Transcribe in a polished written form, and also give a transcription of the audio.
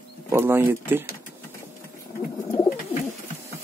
Baldan yettir.